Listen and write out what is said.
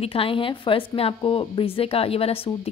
दिखाए हैं। फर्स्ट मैं आपको ब्रीज़े का ये वाला सूट।